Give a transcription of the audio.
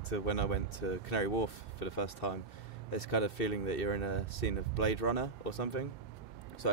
To when I went to Canary Wharf for the first time, this kind of feeling that you're in a scene of Blade Runner or something. So.